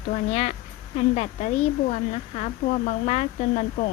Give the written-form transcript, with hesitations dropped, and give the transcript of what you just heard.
ตัวเนี้ยมันแบตเตอรี่บวมนะคะ บวมมากๆจนมันโป่ง